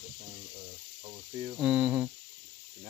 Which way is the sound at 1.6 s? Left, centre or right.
Centre.